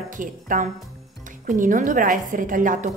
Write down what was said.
Barchetta, quindi non dovrà essere tagliato.